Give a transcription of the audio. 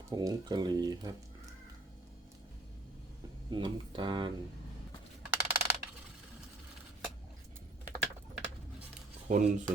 ผงกะหรี่ครับ น้ำตาล คนส่